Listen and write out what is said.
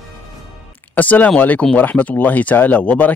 السلام عليكم ورحمة الله تعالى وبركاته.